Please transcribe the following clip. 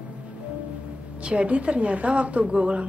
Jadi ternyata waktu gue ulang